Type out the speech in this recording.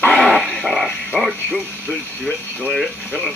Хорошо чувствует себя человек, хорошо.